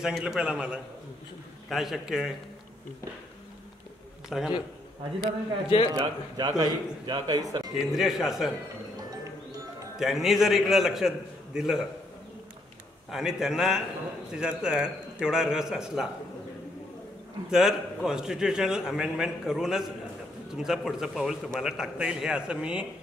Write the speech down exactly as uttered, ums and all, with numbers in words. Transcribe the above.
सांगितलं पहिला मला काय शक्य आहे सांगा ना. जे ज्या ज्या काही ज्या काही सर- केंद्रीय शासन त्यांनी जर इकडं लक्ष दिलं आणि त्यांना त्याच्यात अ, तेवढा रस असला तर कॉन्स्टिट्युशनल अमेंडमेंट करूनच तुमचं पुढचं पाऊल तुम्हाला टाकता येईल, हे असं मी.